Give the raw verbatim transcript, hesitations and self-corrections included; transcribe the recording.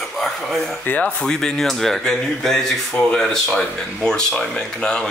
Dat mag wel, ja. Ja, voor wie ben je nu aan het werk? Ik ben nu bezig voor uh, de Sidemen, More Sidemen kanaal.